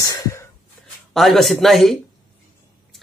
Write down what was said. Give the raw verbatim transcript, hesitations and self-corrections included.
आज बस इतना ही।